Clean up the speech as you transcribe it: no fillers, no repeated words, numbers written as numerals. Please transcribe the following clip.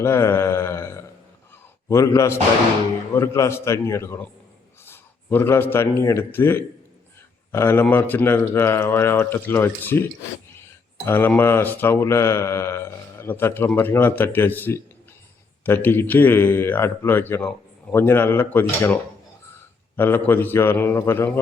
ஒரு கிளாஸ் தண்ணி எடுக்கணும். ஒரு கிளாஸ் தண்ணி எடுத்து நம்ம சின்ன வட்டத்தில் வச்சு நம்ம ஸ்டவ்வில் அந்த தட்டுற மாதிரிலாம் தட்டியாச்சு. தட்டிக்கிட்டு அடுப்பில் வைக்கணும். கொஞ்சம் நல்லா கொதிக்கணும். நல்லா கொதிக்க வரணும். பிறகு.